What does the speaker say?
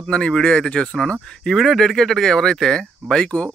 ఈ వీడియో అయితే చేస్తున్నాను. ఈ వీడియో డెడికేటెడ్గా ఎవరైతే బైకు